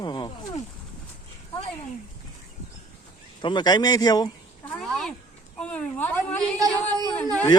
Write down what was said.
તમે કાંઈ અહીંથી આવો?